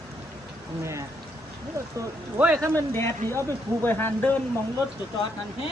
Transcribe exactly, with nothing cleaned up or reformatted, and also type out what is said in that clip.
แม่ นี่ก็ตัวโอ้ยถ้ามันแดดนี่เอาไปผูกไปหันเดินมองรถจะจอดหันแฮ